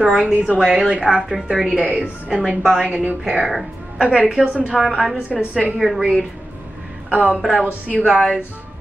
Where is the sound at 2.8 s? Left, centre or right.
Right.